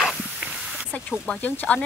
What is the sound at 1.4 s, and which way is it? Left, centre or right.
Speech, centre.